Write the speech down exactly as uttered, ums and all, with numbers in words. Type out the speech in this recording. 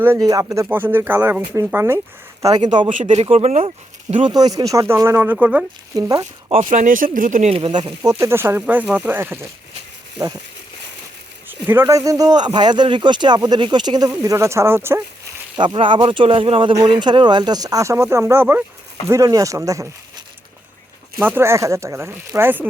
যে আপনাদের পছন্দের কালার এবং প্রিন্ট পান নেই, তারা কিন্তু অবশ্যই দেরি করবেন না, দ্রুত স্ক্রিনশট দিয়ে অনলাইনে অর্ডার করবেন কিংবা অফলাইনে এসে দ্রুত নিয়ে নেবেন। দেখেন, প্রত্যেকটা শাড়ির প্রাইস মাত্র এক হাজার। দেখেন, ভিডিওটা কিন্তু ভাইয়াদের রিকোয়েস্টে, আপুদের রিকোয়েস্টে কিন্তু ভিডিওটা ছাড়া হচ্ছে। তো আপনারা আবারও চলে আসবেন আমাদের মরিয়ম শাড়ি রয়্যালটা আসা মাত্র আমরা আবার ভিডিও নিয়ে আসলাম। দেখেন, মাত্র এক হাজার টাকা। দেখেন প্রাইস।